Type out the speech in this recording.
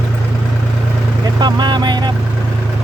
เฮ็ดปั๊มมาใหม่นะครับ